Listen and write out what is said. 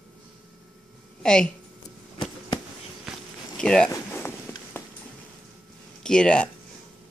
Hey. Get up. Get up.